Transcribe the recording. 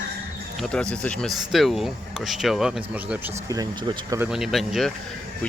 No teraz jesteśmy z tyłu kościoła, więc może tutaj przez chwilę niczego ciekawego nie będzie.